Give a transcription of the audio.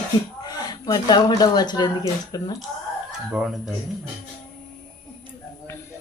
మరి టమాటా పచ్చడి ఎందుకు వేసుకున్నా? బాగుంటుంది.